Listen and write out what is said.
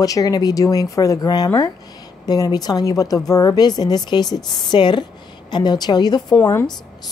What you're going to be doing for the grammar. They're going to be telling you what the verb is. In this case, it's ser, and they'll tell you the forms.